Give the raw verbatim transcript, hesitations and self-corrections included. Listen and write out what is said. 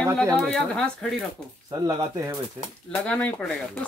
लगाओ या घास खड़ी रखो, सन लगाते हैं, वैसे लगाना ही पड़ेगा। तो।